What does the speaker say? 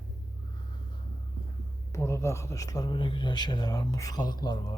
Burada da arkadaşlar böyle güzel şeyler var. Muskalıklar var.